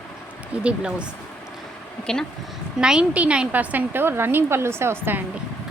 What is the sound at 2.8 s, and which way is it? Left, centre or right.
A woman's voice, centre.